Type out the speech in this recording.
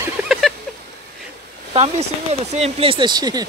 Thambi swimming at the same place as she.